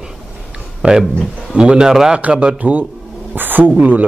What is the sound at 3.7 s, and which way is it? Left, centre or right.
Speech, right.